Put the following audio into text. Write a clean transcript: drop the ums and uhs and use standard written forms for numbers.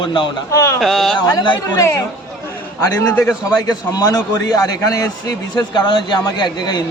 নাও না, এটা অন্যায় করেছো। আর এমনি থেকে সবাইকে সম্মানও করি। আর এখানে এসেছি বিশেষ কারণে যে আমাকে এক জায়গায়।